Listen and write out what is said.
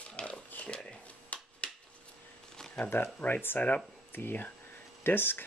Okay. Have that right side up, the disc.